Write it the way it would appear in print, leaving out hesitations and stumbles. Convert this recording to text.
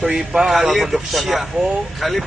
Το είπα, αλλά θα το ξαναπώ. Καλή.